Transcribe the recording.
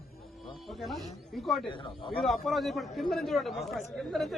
ఓకేనా? ఇంకోటి, మీరు అప్పారావు చెప్పిన కింద నుంచి చూడండి, మొక్క కింద నుంచి.